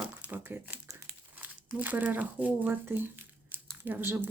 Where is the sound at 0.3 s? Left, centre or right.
Right.